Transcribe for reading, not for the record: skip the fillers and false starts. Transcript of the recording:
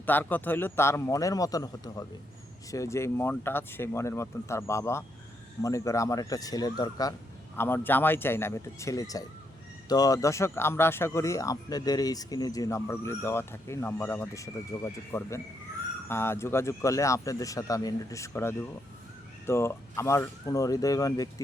তার কথা হইলো তার মনের মতন হতে হবে। সে যেই মনটা সেই মনের মতন তার বাবা মনে করে আমার একটা ছেলের দরকার, আমার জামাই চাই না, আমি একটা ছেলে চাই। তো দর্শক, আমরা আশা করি আপনাদের এই স্ক্রিনে যে নাম্বারগুলি দেওয়া থাকে নাম্বার আমাদের সাথে যোগাযোগ করবেন। যোগাযোগ করলে আপনাদের সাথে আমি ইন্ট্রোডিউস করা দেব। তো আমার কোনো হৃদয়বান ব্যক্তি।